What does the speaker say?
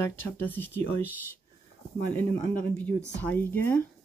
Gesagt habe, dass ich die euch mal in einem anderen Video zeige.